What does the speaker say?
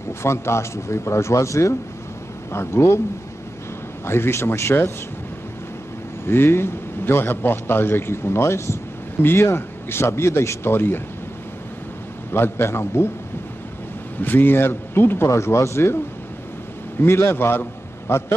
O Fantástico veio para Juazeiro, a Globo, a revista Manchete, e deu uma reportagem aqui com nós. Mia, que sabia da história lá de Pernambuco, vieram tudo para Juazeiro e me levaram até.